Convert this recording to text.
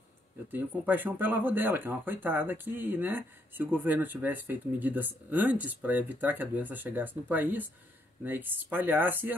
Eu tenho compaixão pela avó dela, que é uma coitada que, né, se o governo tivesse feito medidas antes para evitar que a doença chegasse no país, né, e que se espalhasse,